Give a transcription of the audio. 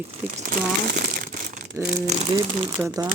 Tek soğan ve burada da.